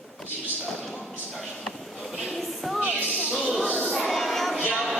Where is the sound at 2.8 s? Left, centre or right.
Right.